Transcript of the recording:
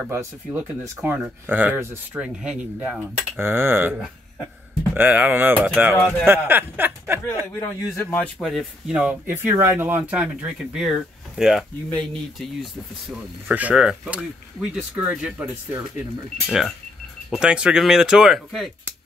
Bus. If you look in this corner, there's a string hanging down. I don't know about that one. That out. Really, we don't use it much, but if you're riding a long time and drinking beer, you may need to use the facility. For sure. But we discourage it, but it's there in emergency. Yeah. Well, thanks for giving me the tour. Okay.